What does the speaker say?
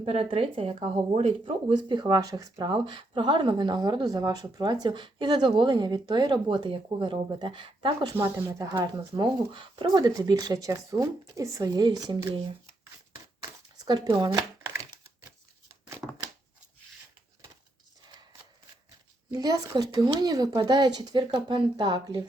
Імператриця, яка говорить про успіх ваших справ, про гарну винагороду за вашу працю і задоволення від тої роботи, яку ви робите. Також матимете гарну змогу проводити більше часу із своєю сім'єю. Скорпіони. Для скорпіонів випадає четвірка пентаклів.